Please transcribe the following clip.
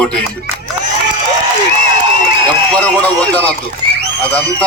ఓటేయండి. ఎవ్వరు కూడా వద్దనొద్దు. అదంతా.